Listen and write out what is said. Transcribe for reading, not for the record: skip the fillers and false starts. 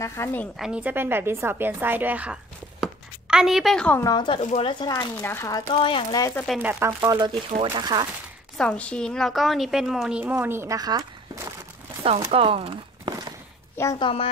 นะคะ1อันนี้จะเป็นแบบดินสอเปลี่ยนไส้ด้วยค่ะ อันนี้เป็นของน้องจากอุบลราชธานีนะคะ ก็อย่างแรกจะเป็นแบบปังปอนโรตีโทสนะคะ2ชิ้น แล้วก็อันนี้เป็นโมนิโมนินะคะ2กล่อง อย่างต่อมา